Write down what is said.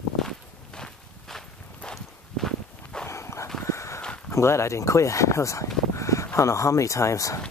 I'm glad I didn't quit. It was, I don't know how many times.